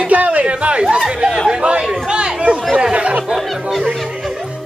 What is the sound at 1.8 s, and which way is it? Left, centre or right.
Speech, right.